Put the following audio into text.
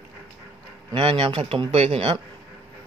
ញ៉ាំសាច់ធំពេកឃើញអត់?